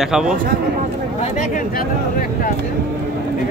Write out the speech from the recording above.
দেখাবো।